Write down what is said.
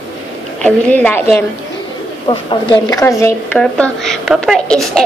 I really like them, both of them, because they purple. Purple is